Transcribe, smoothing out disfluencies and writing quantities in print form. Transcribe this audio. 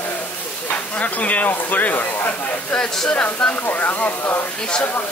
那它中间要喝这个是吧？对，吃两三口，然后喝。你吃吧。